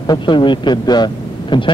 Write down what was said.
Hopefully we could contain.